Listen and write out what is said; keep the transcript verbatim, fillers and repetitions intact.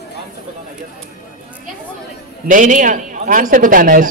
नहीं नहीं, आंसर बताना है।